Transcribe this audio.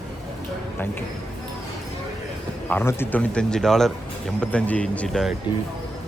Thank you. $695, 85 inch TV.